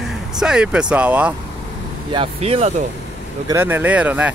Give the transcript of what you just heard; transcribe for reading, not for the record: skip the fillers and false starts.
Isso aí, pessoal, ó. E a fila do graneleiro, né?